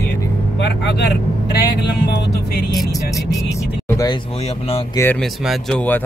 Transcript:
पर अगर ट्रैक लंबा हो तो फिर ये नहीं जाने देगी कितनी। तो गाइस वही अपना गियर मिसमैच जो हुआ था।